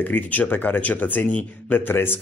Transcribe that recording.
Critice pe care cetățenii le trăiesc.